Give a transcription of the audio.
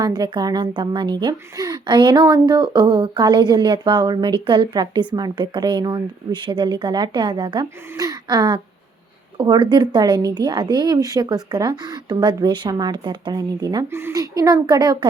ಅಂದರೆ ಕರ್ಣನ ತಮ್ಮನಿಗೆ ಏನೋ ಒಂದು ಕಾಲೇಜಲ್ಲಿ ಅಥವಾ ಅವಳು ಮೆಡಿಕಲ್ ಪ್ರಾಕ್ಟೀಸ್ ಮಾಡ್ಬೇಕಾದ್ರೆ ಏನೋ ಒಂದು ವಿಷಯದಲ್ಲಿ ಗಲಾಟೆ ಆದಾಗ ಹೊಡೆದಿರ್ತಾಳೆ ನಿಧಿ. ಅದೇ ವಿಷಯಕ್ಕೋಸ್ಕರ ತುಂಬ ದ್ವೇಷ ಮಾಡ್ತಾ ಇರ್ತಾಳೆ ನಿಧಿನ. ಇನ್ನೊಂದು ಕಡೆ.